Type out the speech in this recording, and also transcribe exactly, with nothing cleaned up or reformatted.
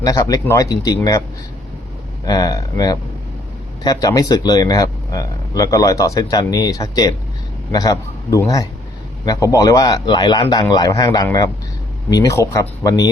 นะครับ เล็กน้อยจริง ๆ นะครับ อ่านะครับ แทบจะไม่สึกเลยนะครับอ่าแล้วก็รอยต่อเส้นจันทร์นี่ชัดเจน นะครับ ดูง่าย นะผมบอกเลยว่าหลายร้านดังหลายห้างดังนะครับ มีไม่ครบครับวันนี้